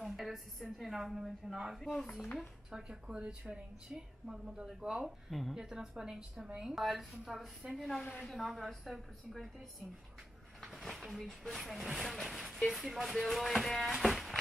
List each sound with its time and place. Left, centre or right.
0.0 s speech: centre
1.8 s speech: centre
2.7 s a woman's voice: centre
6.7 s speech: centre
8.0 s a woman's voice: left
8.3 s speech: centre
10.6 s speech: centre